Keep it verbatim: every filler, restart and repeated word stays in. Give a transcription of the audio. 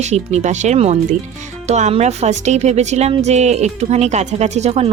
শিবনিবাসের মন্দির। তো আমরা ফার্স্টেই ভেবেছিলাম যে একটুখানি কাছাকাছি যখন।